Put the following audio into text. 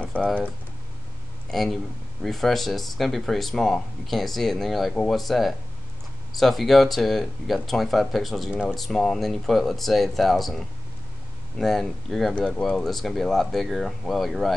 25, and you refresh this, it's going to be pretty small. You can't see it, and then you're like, well, what's that? So if you go to it, you got 25 pixels, you know it's small, and then you put, let's say, 1,000, and then you're going to be like, well, this is going to be a lot bigger. Well, you're right.